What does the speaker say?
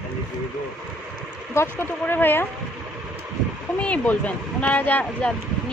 গজ কত করে ভাইয়া? কমিয়েই বলবেন, ওনারা যা যা।